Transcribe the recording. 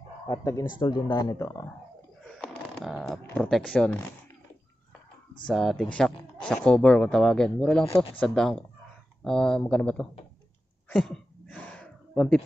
At nag-install din tayo nito, protection sa ating shock cover kung tawagin. Mura lang to, sa daang, magkano ba to? 150.